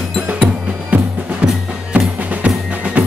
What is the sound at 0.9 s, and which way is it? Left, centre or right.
Music, right.